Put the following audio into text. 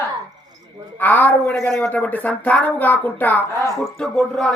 ఆరు అడగనటువంటి సంతానము కాకుండా పుట్టు గొడ్రాలు.